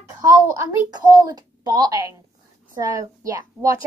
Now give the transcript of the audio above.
And we call it botting. So yeah, watch.